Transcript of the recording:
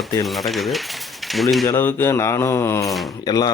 நடக்குது. முடிஞ்ச அளவுக்கு நானும் எல்லா.